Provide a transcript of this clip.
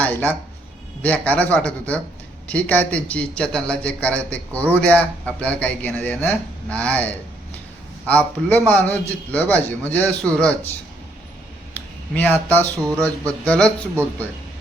आईला बेकारच वाटत होतं. ठीक आहे, त्यांची इच्छा, त्यांना जे करायचं ते करू द्या, आपल्याला काही घेणं देणं नाही. आपलं माणूस जितलं पाहिजे, म्हणजे सूरज. मी आता सूरजबद्दलच बोलतोय.